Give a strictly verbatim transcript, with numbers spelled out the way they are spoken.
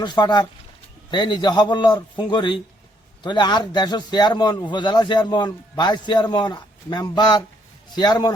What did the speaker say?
মানুষ ফাটার তে নিজে হবলর ফোন করি। তাহলে আর দেশের চেয়ারম্যান, উপজেলা chairman, vice chairman, member, chairman.